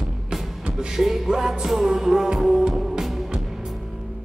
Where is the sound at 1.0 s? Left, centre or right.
Centre.